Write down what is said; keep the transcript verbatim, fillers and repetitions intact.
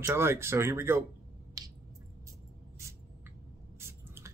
Which I like. So here we go.